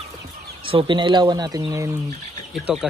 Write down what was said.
So pinailawan natin ngayon ito.